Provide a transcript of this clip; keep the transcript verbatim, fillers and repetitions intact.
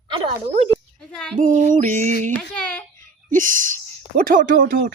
আড়ো আড়ো ওই। বুড়ি, ইস, ওঠো ওঠো ওঠো।